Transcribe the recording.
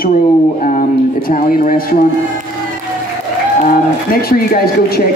Italian restaurant. Make sure you guys go check.